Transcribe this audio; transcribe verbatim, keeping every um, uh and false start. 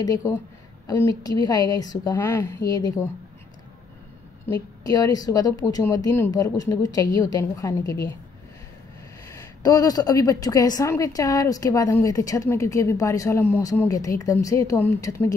देखो अभी मिक्की भी खाएगा इस्सू का। हाँ ये देखो मिक्की और इस्सू का तो पूछो मत, दिन भर कुछ ना कुछ चाहिए होता है इनको खाने के लिए। तो दोस्तों अभी बज चुके हैं शाम के चार। उसके बाद हम गए थे छत में, क्योंकि अभी बारिश वाला मौसम हो गया था एकदम से, तो हम छत में।